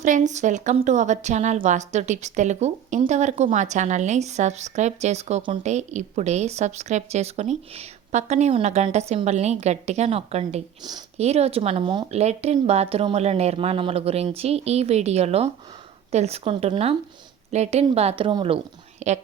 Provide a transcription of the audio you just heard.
Friends, welcome to our channel Vastu tips Telugu. ఇంతవరకు మా ఛానల్ని సబ్స్క్రైబ్ చేసుకోకుంటే ఇప్పుడే సబ్స్క్రైబ్ చేసుకొని పక్కనే ఉన్న గంట సింబల్ని గట్టిగా నొక్కండి. ఈరోజు మనము లెట్రిన్ బాత్రూముల నిర్మాణముల గురించి ఈ వీడియోలో తెలుసుకుంటున్నాం. లెట్రిన్ బాత్రూములు.